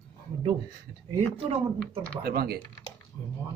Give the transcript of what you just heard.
Aduh, itu dong terbang. Terbang ke?